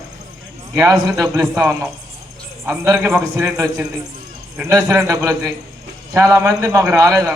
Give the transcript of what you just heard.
గ్యాస్కి డబ్బులు ఇస్తా ఉన్నాం. అందరికీ ఒక సిలిండర్ వచ్చింది, రెండో సిలిండర్ డబ్బులు వచ్చాయి. చాలా మంది మాకు రాలేదు.